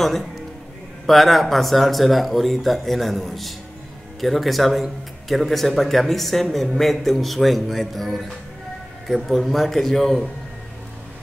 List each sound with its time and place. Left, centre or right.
0.0 s a man's voice: centre